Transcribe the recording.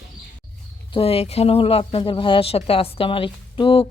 তো এখানে হলো আপনাদের ভাইয়ার সাথে আজকে আমার একটু